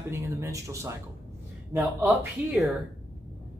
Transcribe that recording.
In the menstrual cycle. Now up here,